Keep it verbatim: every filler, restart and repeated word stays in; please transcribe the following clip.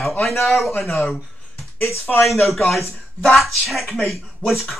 I know, I know. It's fine though, guys. That checkmate was